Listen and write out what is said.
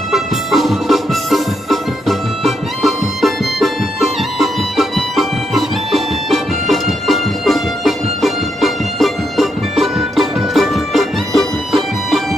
(no speech)